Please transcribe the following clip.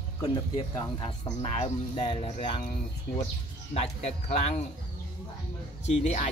គុណភាពត្រង់ថាសំណើមដែលរាំងស្ងួតដាច់ទឹកខ្លាំងជីនេះអាច។